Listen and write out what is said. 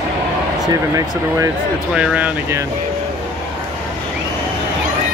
See if it makes its way around again.